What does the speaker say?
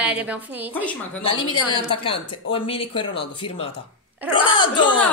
Li abbiamo finiti. Quali ci mancano? La limite dell'attaccante o è Milik o è Ronaldo, firmata. Ronaldo!